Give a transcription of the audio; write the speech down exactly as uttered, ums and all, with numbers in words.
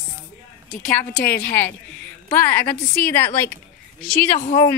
decapitated head. But I got to see that, like, she's a whole.